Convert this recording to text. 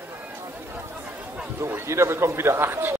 So, jeder bekommt wieder 8.